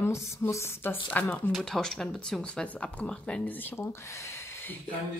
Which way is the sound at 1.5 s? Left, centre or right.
Centre.